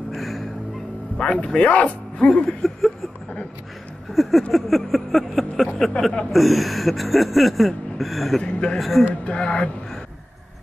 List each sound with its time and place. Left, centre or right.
0.1 s music: centre
1.1 s a man's voice: centre
4.1 s a sound: centre
8.4 s a man's voice: left
8.7 s a sound: centre
9.0 s a man's voice: left